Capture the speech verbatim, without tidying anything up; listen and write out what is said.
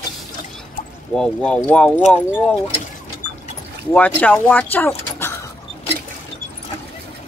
Wow, wow, wow, wow, wow. Watch out, watch out.